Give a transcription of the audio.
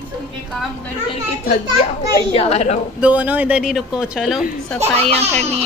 सुन के काम कर करके थक गया हूँ, मैं जा रहा हूँ। दोनों इधर ही रुको, चलो सफाइयाँ करनी है।